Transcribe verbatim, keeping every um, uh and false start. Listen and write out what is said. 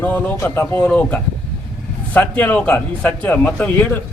మనోలోక, తపోలోక, సత్యలోకాలు. ఈ సత్య మొత్తం ఏడు.